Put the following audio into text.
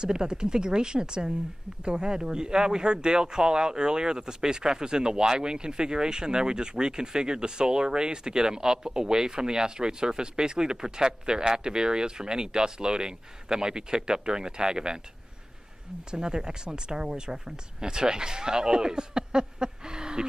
A bit about the configuration it's in. Go ahead. Or Yeah, we heard Dale call out earlier that the spacecraft was in the Y-wing configuration. There we just reconfigured the solar arrays to get them up away from the asteroid surface, basically to protect their active areas from any dust loading that might be kicked up during the tag event. It's another excellent Star Wars reference. That's right, always. You